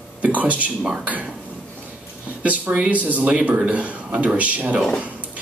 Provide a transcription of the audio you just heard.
The question mark. This phrase has labored under a shadow.